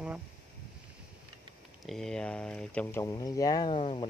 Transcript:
Lắm. Thì trùng trùng cái giá mình.